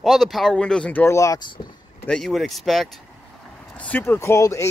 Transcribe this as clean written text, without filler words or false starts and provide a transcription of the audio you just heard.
All the power windows and door locks that you would expect. Super cold